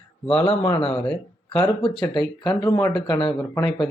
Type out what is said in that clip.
வளமான ஒரு கருப்பு சட்டை கன்று மாட்டுக்கான விற்பனை பதிவு.